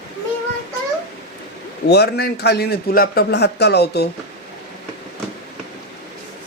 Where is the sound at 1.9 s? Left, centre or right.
Left.